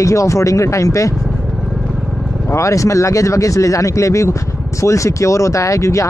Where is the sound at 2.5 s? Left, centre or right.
Left.